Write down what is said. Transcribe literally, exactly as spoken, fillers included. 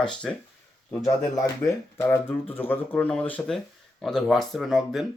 আসছে। তো যাদের লাগবে তারা দ্রুত যোগাযোগ করুন আমাদের সাথে, আমাদের হোয়াটসঅ্যাপে নক দেন।